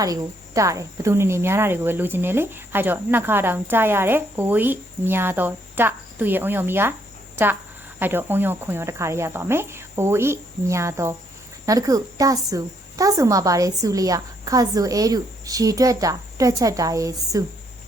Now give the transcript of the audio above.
တွေကိုတတယ်ဘယ်သူနေနေများတာတွေကိုပဲလိုချင်တယ်လေ။အဲ့တော့နှစ်ခါတောင်တရတယ်အိုဤများတော့တသူ့ရဲ့အုံရောမီကတအဲ့တော့အုံရောခွန်ရောတခါရရပါမယ်။အိုဤများတော့နောက်တစ်ခုတဆူတဆူမှာပါတယ်ဆူလေးကခါဇိုအဲရုရေတွက်တာတွက်ချက်တာရဲ့ဆူ။